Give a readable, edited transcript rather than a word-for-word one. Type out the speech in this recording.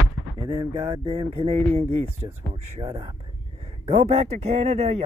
And them goddamn Canadian geese just won't shut up. Go back to Canada, you